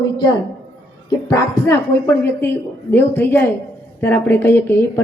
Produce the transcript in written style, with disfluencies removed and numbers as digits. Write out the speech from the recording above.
વિચાર કે પ્રાર્થના, કોઈ પણ વ્યક્તિ દેવ થઈ જાય ત્યારે આપણે કહીએ કે એ.